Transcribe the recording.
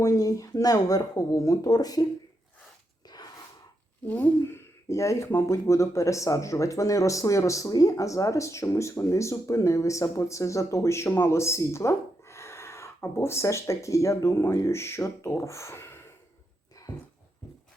Не у верховому торфі. Ну, я їх, мабуть, буду пересаджувати. Вони росли, росли, а зараз чомусь вони зупинилися. Або це за того, що мало світла, або все ж таки, я думаю, що торф.